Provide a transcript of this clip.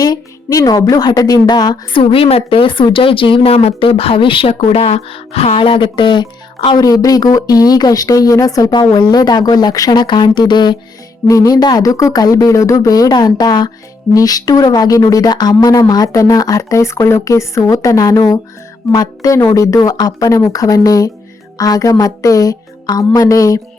ನೀನೊಬ್ಳು ಹಠದಿಂದ ಸುವಿ ಮತ್ತೆ ಸುಜಯ್ ಜೀವನ ಮತ್ತೆ ಭವಿಷ್ಯ ಕೂಡ ಹಾಳಾಗತ್ತೆ. ಅವರಿಬ್ರಿಗೂ ಈಗಷ್ಟೇ ಏನೋ ಸ್ವಲ್ಪ ಒಳ್ಳೇದಾಗೋ ಲಕ್ಷಣ ಕಾಣ್ತಿದೆ. ನಿನ್ನಿಂದ ಅದಕ್ಕೂ ಕಲ್ ಬೀಳೋದು ಬೇಡ ಅಂತ ನಿಷ್ಠೂರವಾಗಿ ನುಡಿದ ಅಮ್ಮನ ಮಾತನ್ನ ಅರ್ಥೈಸ್ಕೊಳ್ಳೋಕೆ ಸೋತ ನಾನು ಮತ್ತೆ ನೋಡಿದ್ದು ಅಪ್ಪನ ಮುಖವನ್ನೇ. ಆಗ ಮತ್ತೆ ಅಮ್ಮನೇ.